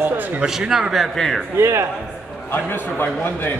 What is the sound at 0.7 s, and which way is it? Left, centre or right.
Speech, centre.